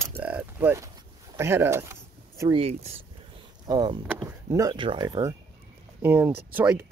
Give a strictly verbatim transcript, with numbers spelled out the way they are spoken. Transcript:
That, but I had a three eighths um, nut driver, and so I,